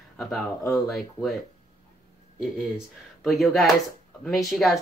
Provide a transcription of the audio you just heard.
about, oh, like, what it is. But yo, guys, make sure you guys